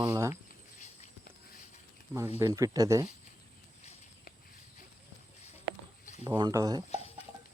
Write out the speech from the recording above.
వల్ల మనకు బెనిఫిట్ అదే బాగుంటుంది.